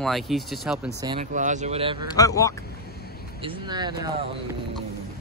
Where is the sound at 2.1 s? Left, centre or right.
Centre.